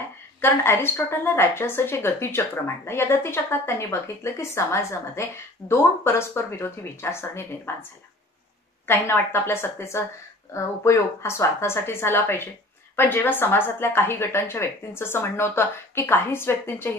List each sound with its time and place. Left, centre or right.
0.4 s a woman's voice: left
8.8 s a woman's voice: left